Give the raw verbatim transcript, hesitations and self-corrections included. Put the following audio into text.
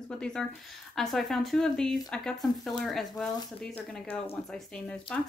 Is what these are. Uh, so I found two of these. I've got some filler as well, so these are gonna go once I stain those boxes.